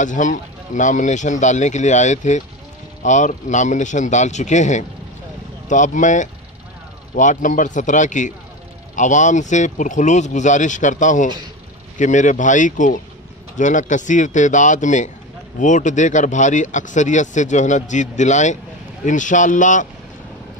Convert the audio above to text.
आज हम नॉमिनेशन डालने के लिए आए थे और नॉमिनेशन डाल चुके हैं। तो अब मैं वार्ड नंबर 17 की आवाम से पुरखुलूस गुजारिश करता हूँ कि मेरे भाई को जो है ना कसीर तादाद में वोट देकर भारी अक्सरियत से जो है ना जीत दिलाएं। इंशाअल्लाह।